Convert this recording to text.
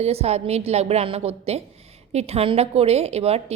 7 minute লাগবে রান্না করতে। এই ঠান্ডা করে এবার।